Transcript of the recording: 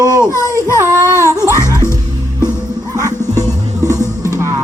ใช่ค่ะ